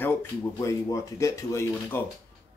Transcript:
Help you with where you are to get to where you want to go.